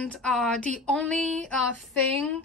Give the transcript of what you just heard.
And the only thing